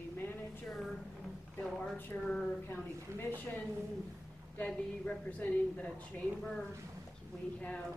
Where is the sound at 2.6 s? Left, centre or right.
Left.